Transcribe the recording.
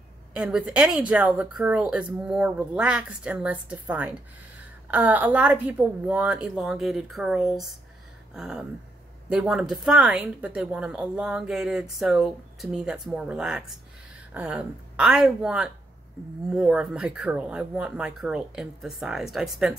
And with any gel, the curl is more relaxed and less defined. A lot of people want elongated curls. They want them defined, but they want them elongated. So to me, that's more relaxed. I want more of my curl. I want my curl emphasized. I've spent